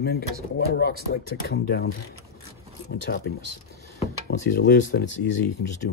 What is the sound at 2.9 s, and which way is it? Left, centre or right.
Speech, left.